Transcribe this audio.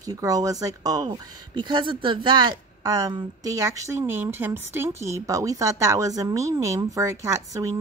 Girl was like, oh, because of the vet, they actually named him Stinky, but we thought that was a mean name for a cat, so we